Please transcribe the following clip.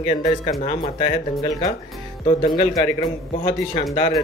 के अंदर इसका नाम आता है दंगल का। तो दंगल कार्यक्रम बहुत ही शानदार।